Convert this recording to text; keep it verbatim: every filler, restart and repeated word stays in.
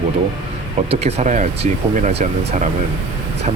어떻게 살아야 할지 고민하지 않는 사람은.